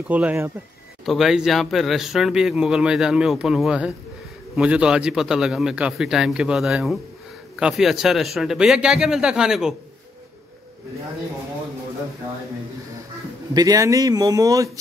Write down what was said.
खोला है यहाँ पे। तो गाइज यहाँ पे रेस्टोरेंट भी एक मुगल मैदान में ओपन हुआ है। मुझे तो आज ही पता लगा, मैं काफ़ी टाइम के बाद आया हूँ। काफ़ी अच्छा रेस्टोरेंट है। भैया क्या क्या मिलता है खाने को? बिरयानी, मोमोज, नूडल्स, चाय, मैगी। बिरयानी, मोमोज।